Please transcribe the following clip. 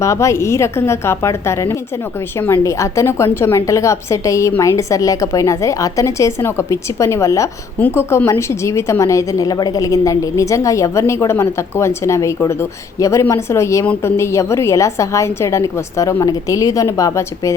బాబా ఈ రకంగా కాపాడుతారని ఒక విషయం అండి. అతను కొంచెం మెంటల్గా అప్సెట్ అయ్యి మైండ్ సరిలేకపోయినా సరే అతను చేసిన ఒక పిచ్చి పని వల్ల ఇంకొక మనిషి జీవితం అనేది నిలబడగలిగిందండి. నిజంగా ఎవరిని కూడా మనం తక్కువ అంచనా వేయకూడదు. ఎవరి మనసులో ఏముంటుంది, ఎవరు ఎలా సహాయం చేయడానికి వస్తారో మనకి తెలియదు అని బాబా చెప్పేది.